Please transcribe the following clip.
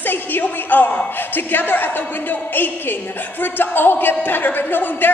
Say, here we are, together at the window, aching for it to all get better, but knowing there